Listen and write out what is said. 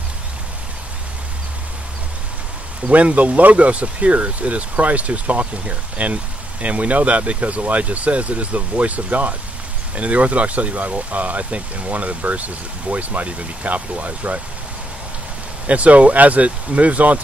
When the Logos appears, it is Christ who's talking here. And we know that because Elijah says it is the voice of God. And in the Orthodox Study Bible, I think in one of the verses, voice might even be capitalized, right? And so as it moves on to